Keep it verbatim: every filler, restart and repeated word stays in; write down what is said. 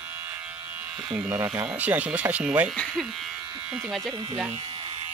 रोंगोना रोङाखै सिगांसिमबो साइस नुबाय। उनथिं मादि जाखो मिथिला।